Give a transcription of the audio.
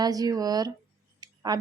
बालाजीवर.